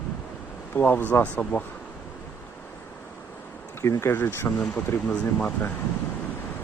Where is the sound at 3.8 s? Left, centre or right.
Left.